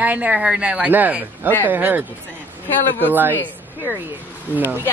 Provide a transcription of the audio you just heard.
I ain't never heard nothing like that. Never. Okay, heard you. Peelable tent. Period. You know.